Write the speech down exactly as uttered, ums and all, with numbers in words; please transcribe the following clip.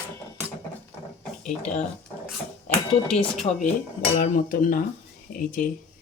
এটা এত টেস্ট হবে বলার মতন না। এই যে।